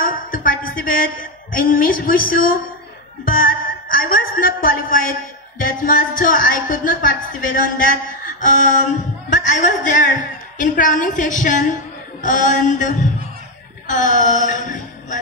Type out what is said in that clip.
To participate in Miss Buisu, but I was not qualified that much, so I could not participate on that. But I was there in crowning section and.